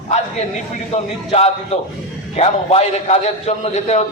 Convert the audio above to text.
আজকে নিপীড়িত নির্যাতিত। কেন বাইরে কাজের জন্য যেতে হচ্ছে?